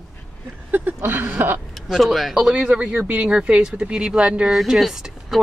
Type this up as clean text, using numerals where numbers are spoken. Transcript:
So Olivia's over here beating her face with the beauty blender, just going.